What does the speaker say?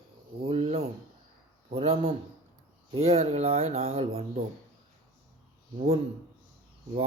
உள்ளும் புறமும் தூயவர்களாய் நாங்கள் வந்தோம். உன்.